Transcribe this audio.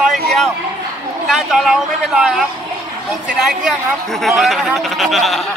อยอย่างเดียว หน้าจอเราไม่เป็นรอยครับ ผมเสียดายเครื่องครับพอแล้วนะครับ